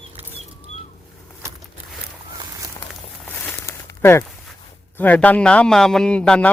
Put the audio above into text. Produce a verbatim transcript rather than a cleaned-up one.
แปลก ตรงไหนดันน้ำมามันดันน้ำ